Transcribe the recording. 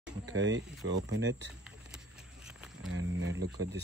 Okay, if you open it and look at this.